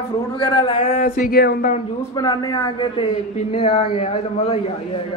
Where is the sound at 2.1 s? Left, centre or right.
Centre.